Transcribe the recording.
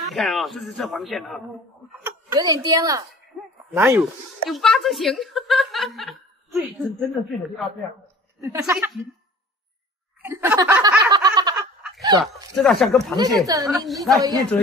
你看啊，这是这螃蟹啊，有点颠了。哪有？有八字形。最真正最的要这样。是吧？这个像个螃蟹。来，你走。